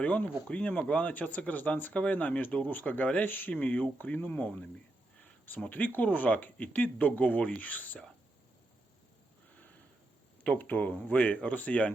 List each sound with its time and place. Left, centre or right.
0.0 s speech: left
10.6 s speech: left